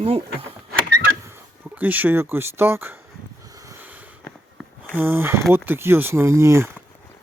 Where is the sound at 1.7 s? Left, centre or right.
Right.